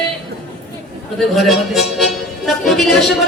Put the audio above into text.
ওদের ঘরে মধ্যে। তা কুটিলা এসে।